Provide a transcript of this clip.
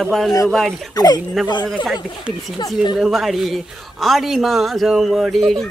பறந்து வாடி, என்ன பறந்த காட்டு சிரிச்சிருந்த வாடி, ஆடி மாதம் ஓடி.